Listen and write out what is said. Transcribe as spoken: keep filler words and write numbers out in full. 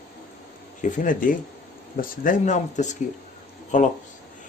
شايفين قد إيه؟ بس ده يمنعه من التسكير خلاص.